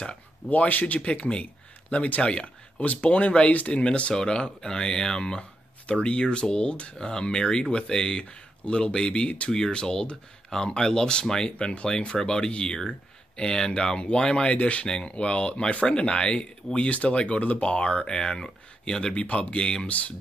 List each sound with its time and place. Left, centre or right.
0.5 s speech: left
1.0 s speech: left
4.1 s speech: centre
7.0 s speech: centre
11.5 s speech: left
16.9 s speech: left
17.6 s speech: left
19.9 s speech: left